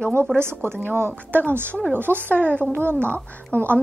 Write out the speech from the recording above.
영업을 했었거든요. 그때가 한 26살 정도였나?